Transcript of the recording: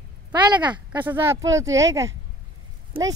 पाहिलं का कसं पळतोय आहे का? लय.